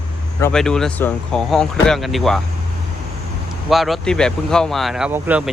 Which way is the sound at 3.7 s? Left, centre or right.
Centre.